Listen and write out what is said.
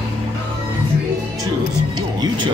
Choose your You chose.